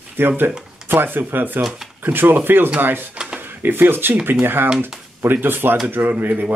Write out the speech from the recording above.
The Object Fly 2.0 controller feels nice. It feels cheap in your hand, but it does fly the drone really well.